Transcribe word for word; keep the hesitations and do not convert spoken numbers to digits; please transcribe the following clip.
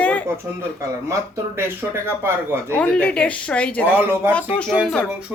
পছন্দের কালার, মাত্র দেড়শো টাকা পার গজ। অনলি দেড়শো। এই যে অল ওভার কত সুন্দর। এবং।